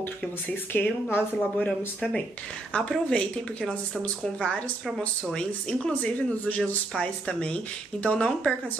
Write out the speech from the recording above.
Outro que vocês queiram, nós elaboramos também. Aproveitem, porque nós estamos com várias promoções, inclusive nos do Dia dos Pais também. Então não percam essa